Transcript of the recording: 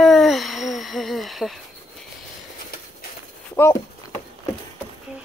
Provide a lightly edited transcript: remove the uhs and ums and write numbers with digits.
Well.